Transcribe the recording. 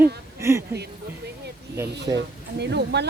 แดนเซอร์ อันนี้ลูกมา